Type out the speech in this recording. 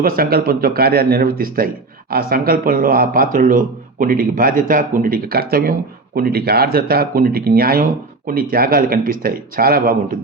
సంకల్పంతో కార్యాలు నిర్వర్తిస్తాయి. ఆ సంకల్పంలో, ఆ పాత్రలో కొన్నిటికి బాధ్యత, కొన్నిటికి కర్తవ్యం, కొన్నిటికి ఆర్ద్రత, కొన్నిటికి న్యాయం, కొన్ని త్యాగాలు కనిపిస్తాయి. చాలా బాగుంటుంది.